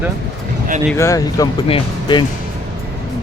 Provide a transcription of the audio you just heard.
आणि ही कंपनी आहे पेंट.